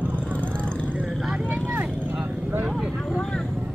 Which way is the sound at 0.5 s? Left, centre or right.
Left.